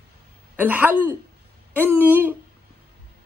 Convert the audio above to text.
الحل اني.